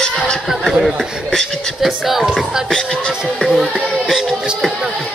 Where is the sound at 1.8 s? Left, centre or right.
Centre.